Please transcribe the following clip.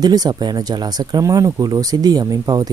විදුලි සපයන ජලාශ ක්‍රමානුකූලව සිදී යමින් පවතී.